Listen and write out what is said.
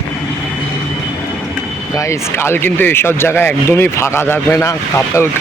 Guys, কাল কিন্তু এসব জায়গায় একদমই ফাঁকা থাকবে না, কাপল।